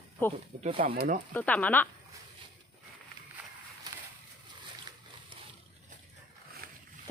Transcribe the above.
โห ตัวต่ำเอาเนาะ ตัวต่ำอ่ะเนาะ